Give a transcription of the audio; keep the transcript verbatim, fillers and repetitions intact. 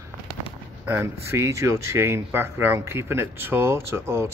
And feed your chain back round, keeping it taut at all.